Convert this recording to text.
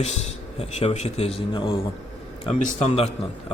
Şəbəkə tezliyinə uyğun. Yəni biz standartla.